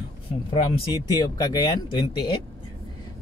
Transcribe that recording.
From City of Cagayan, 28.